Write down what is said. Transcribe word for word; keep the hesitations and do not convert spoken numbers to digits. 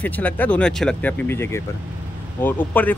अच्छा लगता है, दोनों अच्छे लगते हैं अपनी अपनी जगह पर। और ऊपर देखो।